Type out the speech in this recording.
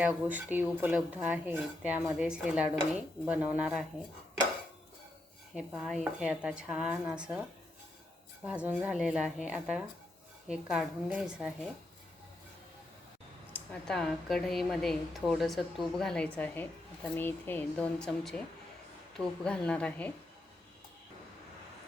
ज्या गोष्टी उपलब्ध आहेत त्यामध्येच हे लाडू मी बनवणार आहे. हे पहा, इथे आता छान असं भाजून झालेलं आहे. आता हे काढून घ्यायचं आहे. आता कढईमध्ये थोडंसं तूप घालायचं आहे. आता मी इथे 2 चमचे तूप घालणार आहे.